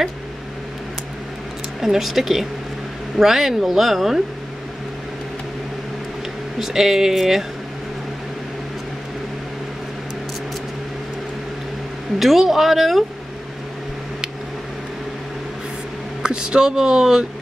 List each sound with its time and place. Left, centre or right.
1.8 s speech: centre
6.6 s speech: centre
12.2 s speech: centre
16.2 s speech: centre